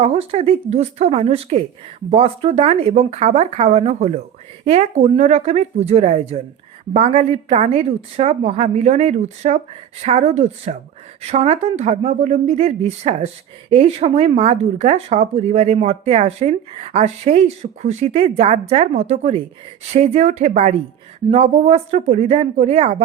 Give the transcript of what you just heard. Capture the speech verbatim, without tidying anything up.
সহস্রাধিক দুস্থ মানুষকে বস্ত্রদান এবং খাবার খাওয়ানো হলো। এ এক অন্য রকমের পুজোর আয়োজন। বাঙালির প্রাণের উৎসব, মহামিলনের উৎসব শারদোৎসব। সনাতন ধর্মাবলম্বীদের বিশ্বাস, এই সময় মা দুর্গা সপরিবারে মর্তে আসেন, আর সেই খুশিতে যার যার মতো করে সেজে ওঠে বাড়ি, নববস্ত্র পরিধান করে আবার।